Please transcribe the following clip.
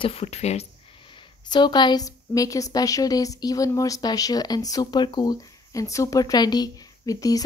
Of footwears. So guys, make your special days even more special and super cool and super trendy with these.